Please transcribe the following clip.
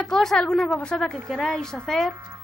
Cosa, alguna babosada que queráis hacer.